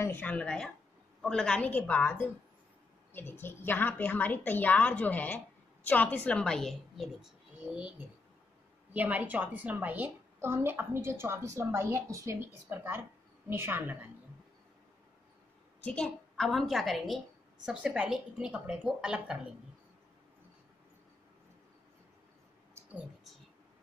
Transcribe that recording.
निशान लगाया और लगाने के बाद ये देखिए यहाँ पे हमारी तैयार जो है 34 लंबाई है। ये देखिए, ये हमारी 34 लंबाई है। तो हमने अपनी जो 34 लंबाई है उसमें भी इस प्रकार निशान लगा लिया। ठीक है, अब हम क्या करेंगे, सबसे पहले इतने कपड़े को अलग कर लेंगे। ये देखिए।